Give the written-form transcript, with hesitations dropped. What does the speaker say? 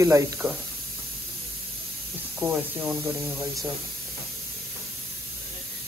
Light का, इसको ऐसे ऑन करेंगे भाई साहब।